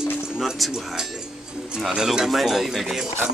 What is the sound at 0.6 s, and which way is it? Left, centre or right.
Speech, centre.